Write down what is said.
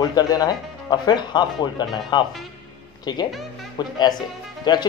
Fold कर देना है और फिर हाफ फोल्ड करना है, हाफ, ठीक है, कुछ ऐसे। तो एक्चुअली।